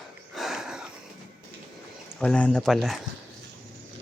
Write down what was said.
Wala na pala.